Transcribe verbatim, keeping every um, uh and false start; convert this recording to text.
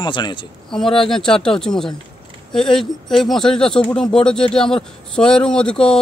ମଶାଣି ଅଛି? ଆମର ଆଜ୍ଞା ଚାରିଟା ଅଛି ମଶାଣି। ଏଇ ଏଇ ମଶାଣିଟା ସବୁଠୁ ବଡ଼ ଯେ ଏଠି ଆମର ଶହେରୁ ଅଧିକ।